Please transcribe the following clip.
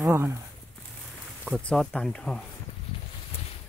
Vog no, kua txob tag nrho.